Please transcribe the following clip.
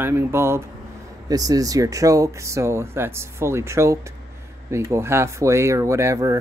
Timing bulb. This is your choke, so that's fully choked. Then you go halfway or whatever.